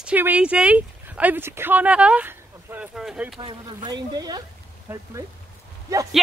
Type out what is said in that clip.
Too easy. Over to Connor. I'm trying to throw a hoop over the reindeer, hopefully. Yes!